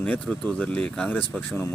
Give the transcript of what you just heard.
ನೇತೃತ್ವದಲ್ಲಿ ಕಾಂಗ್ರೆಸ್ ಪಕ್ಷವನ್ನು.